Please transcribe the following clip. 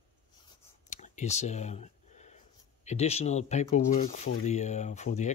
Is additional paperwork for the